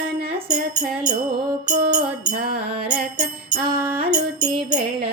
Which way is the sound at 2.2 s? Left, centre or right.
Right.